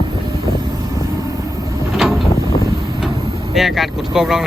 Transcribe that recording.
เนี่ยการขุดโคกหนอง